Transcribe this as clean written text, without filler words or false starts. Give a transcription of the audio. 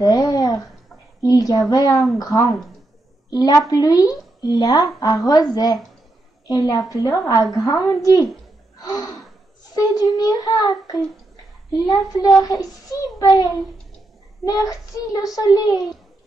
Terre, il y avait un grain. La pluie l'a arrosé et la fleur a grandi. Oh, c'est du miracle! La fleur est si belle. Merci le soleil.